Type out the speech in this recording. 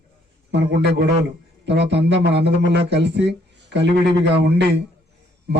మనకుండే గొడవలు తర్వాత అందరం మన అన్నదమ్ముల్లా కలిసి కలివిడివిగా ఉండి.